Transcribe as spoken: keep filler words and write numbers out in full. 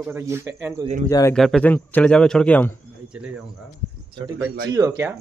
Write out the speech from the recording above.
यहीं पे एंड तो दिन में जा रहा है घर पे, चले जाओ, छोड़ के आऊँ? भाई चले जाऊँगा। छोटी बच्ची हो क्या?